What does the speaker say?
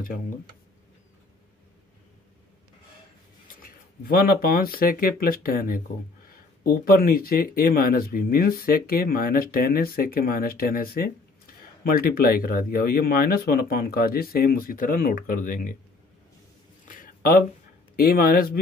चाहूँगा। 1 upon sec A plus tan A को ऊपर नीचे a minus b means sec A minus tan A sec A minus tan A से multiply करा दिया और ये -1 upon cos A same उसी तरह नोट कर देंगे। अब ए माइनस बी।